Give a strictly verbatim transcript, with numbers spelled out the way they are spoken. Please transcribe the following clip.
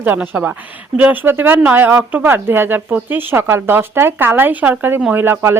জনসভা। বৃহস্পতিবার নয় অক্টোবর দুই হাজার পঁচিশ সকাল দশটায় কালাই সরকারি মহিলা কলেজ।